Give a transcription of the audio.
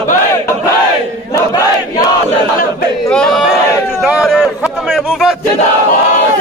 ताजदार खत्म नबुव्वत।